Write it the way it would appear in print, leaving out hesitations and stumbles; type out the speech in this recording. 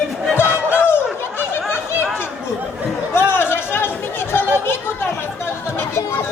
Та ну, який же це живчик був? Боже, що ж мені чоловіку дома скажу за такий.